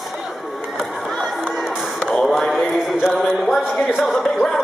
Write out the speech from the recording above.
All right, ladies and gentlemen, why don't you give yourselves a big round